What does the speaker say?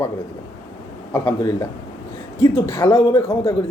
করে দিবেন, আলহামদুলিল্লাহ। কিন্তু ঢালাওভাবে ক্ষমতা করে।